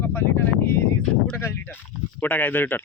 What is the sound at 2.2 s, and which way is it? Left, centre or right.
Speech, left.